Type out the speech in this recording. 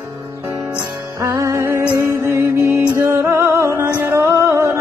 Ay, de mi llorona, llorona.